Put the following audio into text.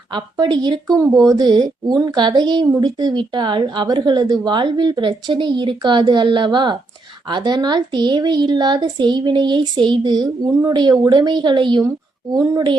அப்படி இருக்கும்போது உன் கதையை முடித்துவிட்டால் அவர்களது வாழ்வில் பிரச்சனை இருக்காது அல்லவா? அதனால் தேவையில்லாத செய்வினையை செய்து உன்னுடைய உடைமைகளையும் உன்னுடைய